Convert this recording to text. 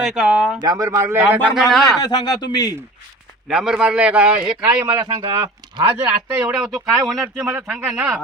का? डांबर मारलाय का सांगा डांबर मारलाय ना. का सांगा तुम्ही. डांबर मारलाय का? हे काय आहे मला सांगा. हा जर आता एवढा होतो, काय होणार ते मला सांगा ना.